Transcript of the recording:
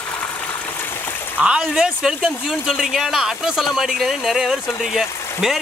Always welcome யூன்னு சொல்றீங்க, ஆனால் அட்ரஸ் சொல்ல மாட்டேங்கிறேன்னு நிறைய பேர் சொல்றீங்க.